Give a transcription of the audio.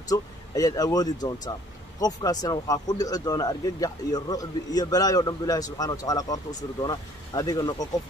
Ayaad awoodi doontaa. Qofkaasina waxaa ku dhici doona argagax iyo rucbi iyo balaayo o dhan bu Ilaahay subxana wa tacala qoorta u suri doona. Adiga noqo qof.